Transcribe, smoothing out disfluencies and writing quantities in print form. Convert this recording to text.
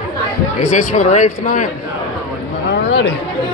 Is this for the rave tonight? Alrighty.